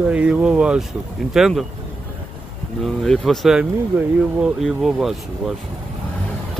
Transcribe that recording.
E eu vou vacho. Entendo? E você é amiga e eu vou vacho.